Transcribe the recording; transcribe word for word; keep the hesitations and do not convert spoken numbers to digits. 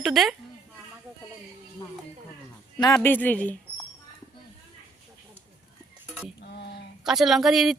একটু দে না, বিজলি দি। কাঁচা লঙ্কা দিয়ে।